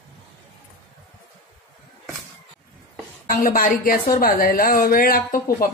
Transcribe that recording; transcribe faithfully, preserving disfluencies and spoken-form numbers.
चांगलं बारीक गॅसवर भाजायला वेळ लागतो खूप.